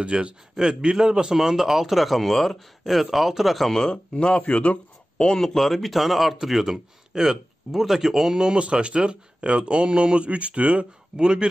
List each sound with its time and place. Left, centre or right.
0.0 s speech: right
0.6 s speech: centre
3.7 s speech: centre
4.1 s a man's voice: left
5.3 s speech: centre; by 11.4 s right